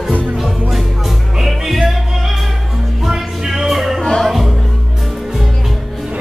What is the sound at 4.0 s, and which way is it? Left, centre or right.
Music, centre.